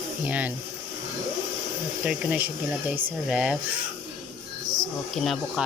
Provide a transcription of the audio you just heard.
Yan. After ko na siya gilagay sa ref. So, kinabukasan.